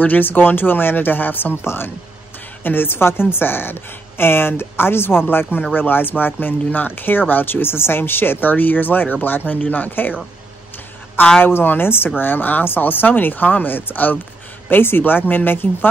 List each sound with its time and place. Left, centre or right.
0.0 s speech: left
11.4 s speech: left